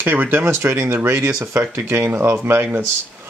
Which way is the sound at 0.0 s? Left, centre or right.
Right.